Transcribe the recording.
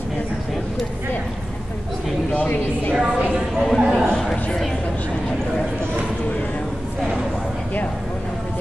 Yeah.